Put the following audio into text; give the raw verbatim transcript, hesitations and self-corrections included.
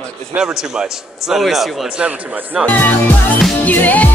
It's never too much. It's not enough. Always too much. It's never too much. No.